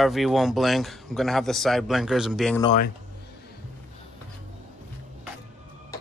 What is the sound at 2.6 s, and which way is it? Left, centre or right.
Speech, centre.